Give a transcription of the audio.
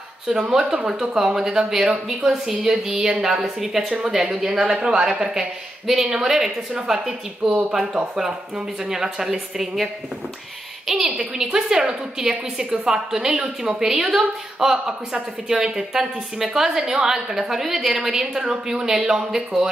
Sono molto molto comode, davvero vi consiglio di andarle, se vi piace il modello, di andarle a provare perché ve ne innamorerete. Sono fatte tipo pantofola, non bisogna allacciare le stringhe. E niente, quindi questi erano tutti gli acquisti che ho fatto nell'ultimo periodo. Ho acquistato effettivamente tantissime cose, ne ho altre da farvi vedere, ma rientrano più nell'home decor.